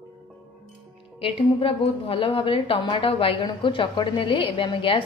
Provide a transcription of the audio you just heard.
ଏଠି ମୁଁ ପୁରା ବହୁତ ଭଲ ଭାବରେ ଟମାଟୋ ଆଉ ବାଇଗଣକୁ ଚକଟି ନେଲି। ଏବେ ଆମେ ଗ୍ୟାସ୍